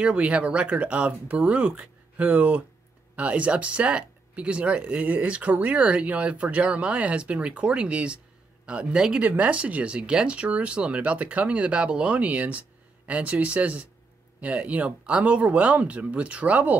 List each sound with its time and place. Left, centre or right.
0.0 s speech: centre
9.2 s speech: right